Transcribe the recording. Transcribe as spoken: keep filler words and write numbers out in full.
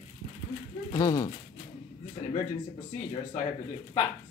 This is an emergency procedure, so I have to do it fast.